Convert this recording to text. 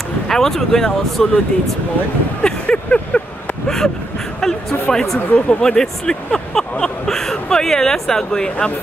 I want to be going out on solo dates more. I look too fine to go home, honestly. But yeah, let's start going. I'm